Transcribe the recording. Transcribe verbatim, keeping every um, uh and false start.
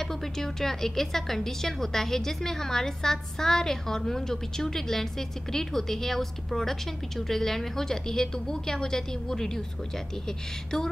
Hypopituitarism एक ऐसा condition होता है जिसमें हमारे साथ सारे हार्मोन जो पिट्यूटरी ग्लैंड से सिक्रीट होते हैं या उसकी production pituitary gland में हो जाती है, तो वो क्या हो जाती है, वो रिड्यूस हो जाती है। तो।